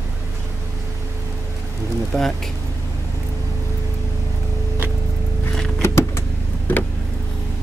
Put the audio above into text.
And in the back.